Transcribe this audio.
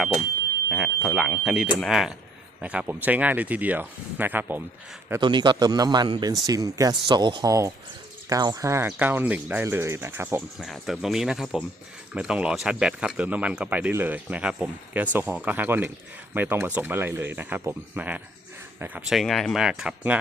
ครับผมนะฮะถอยหลังอันนี้เดินหน้านะครับผมใช้ง่ายเลยทีเดียวนะครับผมและตัวนี้ก็เติมน้ำมันเบนซินแก๊สโซฮอล95 91 ได้เลยนะครับผมนะฮะเติมตรงนี้นะครับผมไม่ต้องรอชาร์จแบตครับเติมน้ำมันก็ไปได้เลยนะครับผมแก๊สโซฮอล95 91ไม่ต้องผสมอะไรเลยนะครับผมนะฮะ นะครับใช้ง่ายมากขับง่าย